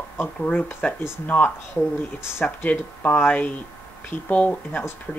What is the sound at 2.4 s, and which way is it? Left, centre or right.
Speech, left.